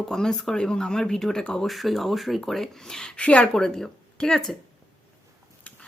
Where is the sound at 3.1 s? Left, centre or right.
Left.